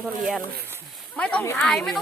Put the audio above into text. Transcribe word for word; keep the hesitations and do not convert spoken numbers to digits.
ทุเรียน ไม่ต้องถ่ายไม่ต้อง